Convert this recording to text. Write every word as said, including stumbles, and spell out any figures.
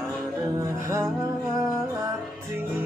Ada hati.